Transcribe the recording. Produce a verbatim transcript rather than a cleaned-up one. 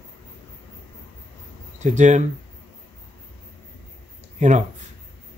To dim and off.